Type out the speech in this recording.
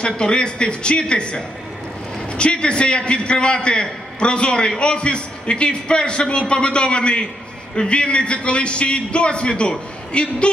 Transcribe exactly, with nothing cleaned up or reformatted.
Туристи вчитися. Вчитися, як відкривати прозорий офіс, який вперше був побудований в Вінниці, коли ще й досвіду, і